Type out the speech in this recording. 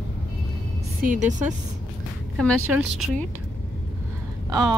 See, this is Commercial Street.